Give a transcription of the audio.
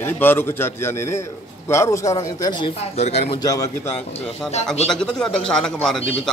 Ini baru kejadian ini, baru sekarang intensif dari Karimunjawa kita ke sana. Anggota kita juga ada ke sana kemarin diminta